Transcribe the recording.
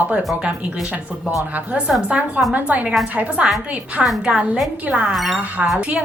เปิดโปรแกรม English and Football นะคะ เพื่อเสริมสร้างความมั่นใจในการใช้ภาษาอังกฤษผ่านการเล่นกีฬานะคะที่